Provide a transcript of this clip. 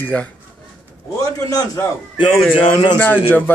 Watonanzvawo. Anonanzva.